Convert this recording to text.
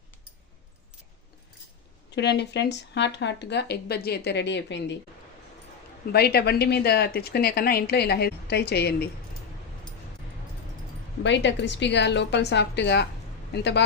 చూడండి friends, hot హాట్గా egg bajji అయితే రెడీ అయిపోయింది. బయట బండి మీద తెచ్చుకునే కన్నా ఇంట్లో ఇలా ట్రై చేయండి. బయట క్రిస్పీగా, లోపల సాఫ్ట్గా ఎంత బాగా.